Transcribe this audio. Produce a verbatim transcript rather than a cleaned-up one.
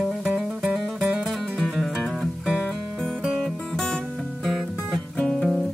(no speech)